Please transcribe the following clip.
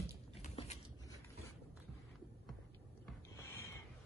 (no speech)